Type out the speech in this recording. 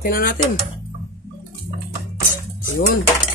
Tingnan natin. Ayun.